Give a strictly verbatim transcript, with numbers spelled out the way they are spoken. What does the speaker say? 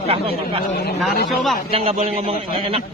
Nah, risol bang, kita nggak boleh ngomong enak.